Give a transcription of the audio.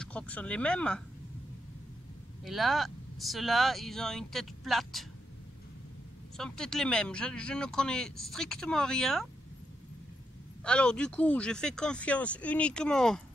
Je crois que ce sont les mêmes. Et là, ceux-là, ils ont une tête plate. Ils sont peut-être les mêmes. Je ne connais strictement rien. Alors du coup, je fais confiance uniquement.